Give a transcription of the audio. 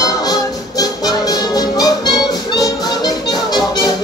(no speech)